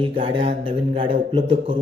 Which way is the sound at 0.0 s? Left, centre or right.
Right.